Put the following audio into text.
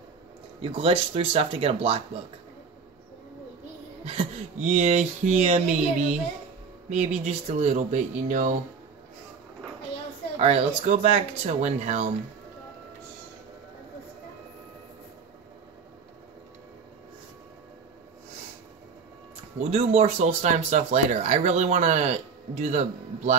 You glitched through stuff to get a black book. Yeah, maybe. Maybe just a little bit, you know. Alright, let's go back to Windhelm. We'll do more Solstheim stuff later. I really want to do the Black